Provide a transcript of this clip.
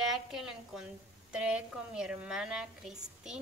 Ya que lo encontré con mi hermana Cristina.